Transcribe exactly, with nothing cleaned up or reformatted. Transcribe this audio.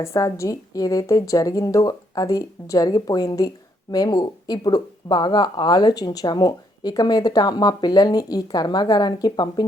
ప్రసాద్జీ, ఏదైతే జరిగిందో అది జరిగిపోయింది. మేము ఇప్పుడు బాగా ఆలోచించాము. ఇక మీదట మా పిల్లల్ని ఈ కర్మాగారానికి పంపించ.